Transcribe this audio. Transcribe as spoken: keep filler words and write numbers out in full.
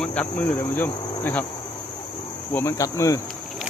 มันกัดมือท่านผู้ชมนะครับ กลัวมันกัดมือ